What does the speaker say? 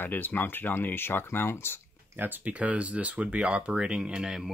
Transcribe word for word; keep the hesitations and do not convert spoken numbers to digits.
That is mounted on the shock mounts. That's because this would be operating in a